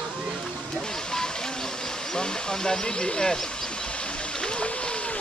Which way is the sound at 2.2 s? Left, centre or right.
Centre.